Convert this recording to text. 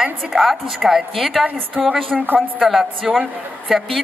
Einzigartigkeit jeder historischen Konstellation verbietet.